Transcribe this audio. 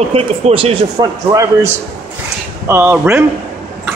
Real quick, of course, here's your front driver's rim.